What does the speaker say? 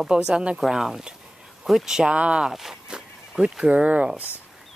Elbows on the ground. Good job. Good girls.